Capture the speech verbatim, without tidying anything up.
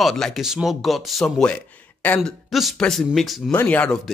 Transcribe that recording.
Like a small god somewhere. And this person makes money out of this.